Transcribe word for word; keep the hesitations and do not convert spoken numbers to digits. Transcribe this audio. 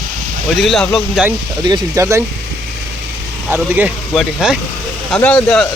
ওইদিকে হাফলং যাইন, ওদিকে শিলচর যাইন, আর ওদিকে গুয়াহাটি। হ্যাঁ, আমরা।